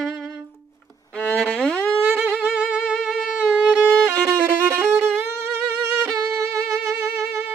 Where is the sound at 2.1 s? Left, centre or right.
Centre.